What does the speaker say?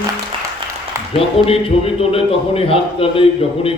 যখনই ছবি তোলে তখনই হাত তালি, যখনই।